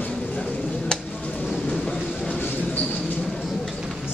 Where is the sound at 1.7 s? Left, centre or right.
Centre.